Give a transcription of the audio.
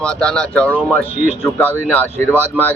માતાના ચરણોમાં શીશ ઝુકાવીને આશીર્વાદ માંગ્યા.